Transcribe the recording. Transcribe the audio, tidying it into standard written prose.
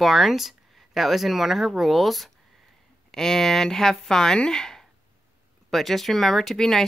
That was in one of her rules. And have fun. But just remember to be nice.